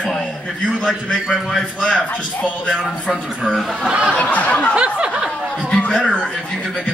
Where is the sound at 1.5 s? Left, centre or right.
Centre.